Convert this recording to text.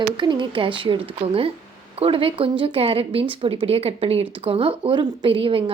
அளவுக்கு நீங்கள் கேஷ்யூ எடுத்துக்கோங்க. கூடவே கொஞ்சம் கேரட் பீன்ஸ் பொடி பொடியாக கட் பண்ணி எடுத்துக்கோங்க. ஒரு பெரிய வெங்காயம்.